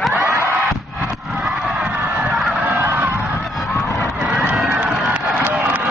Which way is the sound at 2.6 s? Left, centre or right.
Right.